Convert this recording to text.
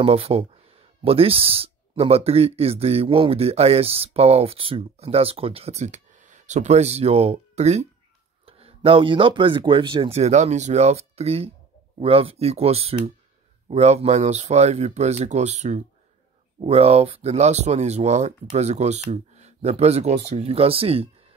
Number 4. But this number 3 is the one with the highest power of 2, and that's quadratic. So press your 3. Now you now press the coefficient here. That means we have 3, we have equals to, we have minus 5, you press equals to, we have the last one is 1, you press equals to, then press equals to. You can see